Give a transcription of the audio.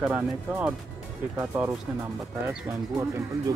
कराने का, और एक आध और उसने नाम बताया, स्वयंभू और टेम्पल जो।